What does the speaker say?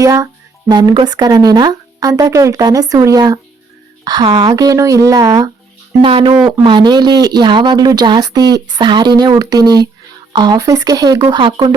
ನನ್ಗೋಸ್ಕರನೇನಾ ಅಂತ ಕೇಳ್ತಾನೆ ಸೂರ್ಯ. ಹಾಗೇನೂ ಇಲ್ಲ, ನಾನು ಮನೇಲಿ ಯಾವಾಗಲೂ ಜಾಸ್ತಿ ಸ್ಯಾರಿನೇ ಉಡ್ತೀನಿ. ಆಫೀಸ್ಗೆ ಹೇಗೂ ಹಾಕೊಂಡು.